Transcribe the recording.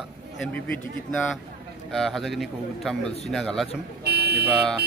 NPP ticket-na 2023 bilsina galachim. Indiba.